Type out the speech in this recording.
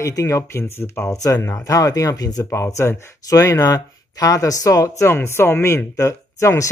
一定有品质保证啊，它有一定的品质保证，所以呢，它的这种寿命的这种。